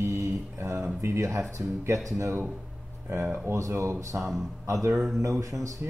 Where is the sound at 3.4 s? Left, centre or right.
Right.